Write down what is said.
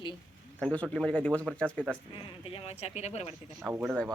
थंडी सुटली म्हणजे काय दिवसभर चहाच पित असते. त्याच्यामुळे चहा प्यायला बरं वाटते जरा. अवघडच आहे.